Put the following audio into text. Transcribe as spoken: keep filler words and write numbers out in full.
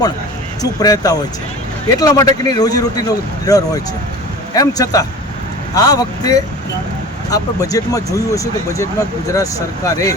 પણ ચૂપ રહેતા હોય છે, એટલા માટે કે એની રોજીરોટીનો ડર હોય છે. એમ છતાં આ વખતે આપણે બજેટમાં જોયું હશે તો બજેટમાં ગુજરાત સરકારે.